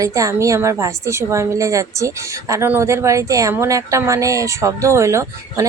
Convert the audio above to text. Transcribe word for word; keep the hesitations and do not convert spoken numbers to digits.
বাড়িতে আমি আমার ভাস্তি সবাই মিলে যাচ্ছি, কারণ ওদের বাড়িতে এমন একটা মানে শব্দ হলো, মানে।